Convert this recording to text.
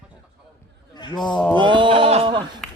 와.